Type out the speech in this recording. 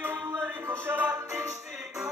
Yolları koşarak geçtik.